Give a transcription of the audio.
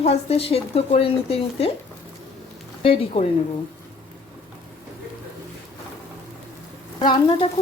ভাজতে সেদ্ধ করে নিতে নিতে রেডি করে নেব। রান্নাটা খুব।